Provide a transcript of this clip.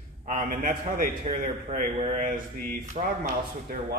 And that's how they tear their prey, whereas the frogmouths with their